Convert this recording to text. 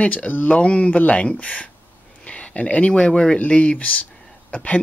It along the length, and anywhere where it leaves a pencil.